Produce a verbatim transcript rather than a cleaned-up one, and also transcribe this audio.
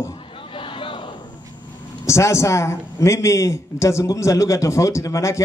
Sasa mimi nitazungumza lugha tofauti na manake.